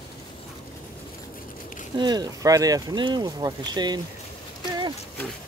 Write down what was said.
Friday afternoon with Rock and Shane. Yeah.